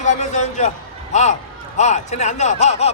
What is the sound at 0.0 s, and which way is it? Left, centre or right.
A man's voice, left.